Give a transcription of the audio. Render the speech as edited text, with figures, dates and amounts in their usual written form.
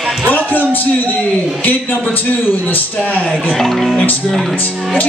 Welcome to the gig number 2 in the Stag Experience.